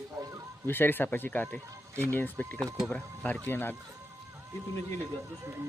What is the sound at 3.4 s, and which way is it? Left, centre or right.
Speech, left.